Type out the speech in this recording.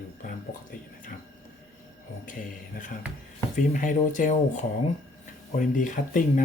อยู่ตามปกตินะครับ โอเคนะครับ ฟิล์ม hydrogel ของ OMD Cutting นะ